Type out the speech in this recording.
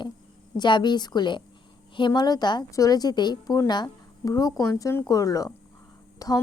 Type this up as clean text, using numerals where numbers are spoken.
যাবি স্কুলে। হেমলতা চলে যেতেই পূর্ণা ভ্রু কুঞ্চন করল।